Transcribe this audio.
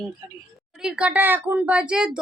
ঘড়ির কাঁটা এখন বাজে।